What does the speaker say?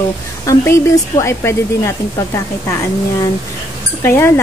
Ang pay bills po ay pwede din natin pagkakitaan yan. Kaya